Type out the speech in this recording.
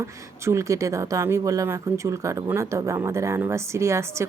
চুল কেটে দাও। তো আমি বললাম এখন চুল কাটবো না, তবে আমাদের অ্যানিভার্সারি আসছে।